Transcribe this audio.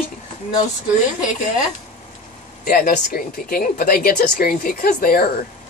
No screen peeking. Yeah, no screen peeking, but they get to screen peek because they are.